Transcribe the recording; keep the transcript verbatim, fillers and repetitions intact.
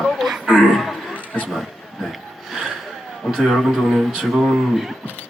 하지만 네. 아무튼 여러분들 오늘 즐거운.